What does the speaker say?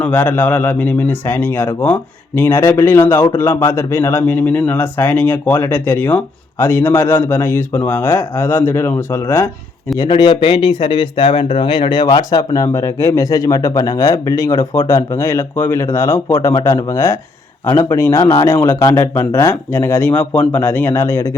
வேறு லெவலில் நல்லா மினி மினி சைனிங்காக இருக்கும். நீங்கள் நிறைய பில்டிங்கில் வந்து அவுட்டர்லாம் பார்த்துருப்பீங்க, நல்லா மினி மினி நல்லா சைனிங்காக குவாலிட்டியாக தெரியும். அது இந்த மாதிரி தான் வந்து பார்த்தீங்கன்னா யூஸ் பண்ணுவாங்க. அதுதான் இந்த வீடியோவில் உங்களுக்கு சொல்கிறேன். என்னுடைய பெயிண்டிங் சர்வீஸ் தேவைன்றவங்க என்னுடைய வாட்ஸ்அப் நம்பருக்கு மெசேஜ் மட்டும் பண்ணுங்கள். பில்டிங்கோட ஃபோட்டோ அனுப்புங்க. இல்லை கோவில் இருந்தாலும் ஃபோட்டோ மட்டும் அனுப்புங்க. அனுப்புனீங்கன்னா நானே உங்களை காண்டாக்ட் பண்ணுறேன். எனக்கு அதிகமாக ஃபோன் பண்ணாதீங்க, என்னால் எடுக்க.